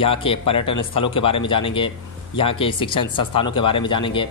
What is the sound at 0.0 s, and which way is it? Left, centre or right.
Speech, centre.